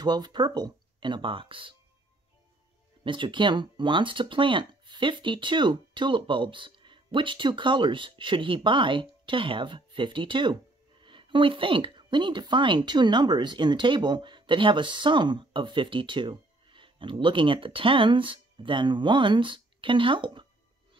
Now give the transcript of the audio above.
12 purple in a box. Mr. Kim wants to plant 52 tulip bulbs. Which two colors should he buy to have 52? And we think we need to find two numbers in the table that have a sum of 52. And looking at the tens, then ones can help.